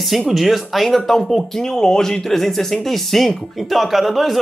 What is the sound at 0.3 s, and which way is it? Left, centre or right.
Speech, centre.